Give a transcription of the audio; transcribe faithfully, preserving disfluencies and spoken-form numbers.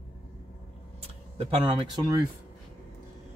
The panoramic sunroof.